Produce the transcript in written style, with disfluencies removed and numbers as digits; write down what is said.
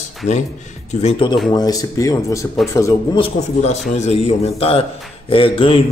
né? Que vem toda a ROM AOSP, onde você pode fazer algumas configurações aí, aumentar ganho.